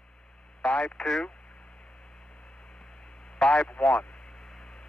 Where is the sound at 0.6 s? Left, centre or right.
Left.